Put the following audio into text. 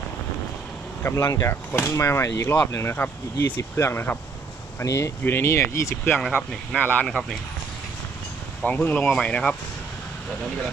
กำลังจะขนมาใหม่อีกรอบหนึ่งนะครับ อีก 20 เครื่องนะครับ อันนี้อยู่ในนี้เนี่ย20 เครื่องนะครับนี่หน้าร้านนะครับนี่ ของเพิ่งลงมาใหม่นะครับ แต่ตอนนี้กำลัง